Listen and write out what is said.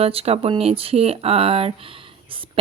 গজ কাপড় নিয়েছি আর।